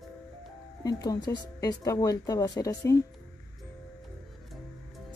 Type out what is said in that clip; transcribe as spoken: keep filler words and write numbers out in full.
Entonces esta vuelta va a ser así.